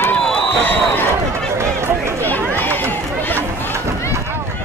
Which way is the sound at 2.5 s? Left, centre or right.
Left.